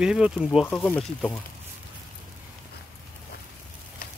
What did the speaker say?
Heve o tunu puaka koe mai Si'itoga.